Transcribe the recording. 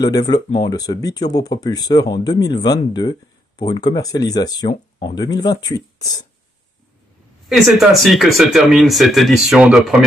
Le développement de ce biturbopropulseur en 2022 pour une commercialisation en 2028. Et c'est ainsi que se termine cette édition de Première